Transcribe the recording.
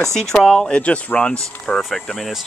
A sea trial, it just runs perfect. I mean, it's